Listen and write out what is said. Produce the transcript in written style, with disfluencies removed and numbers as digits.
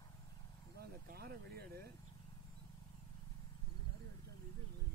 அந்த காரை வெளியேடு. அந்த காரை எடுத்து அந்த இது.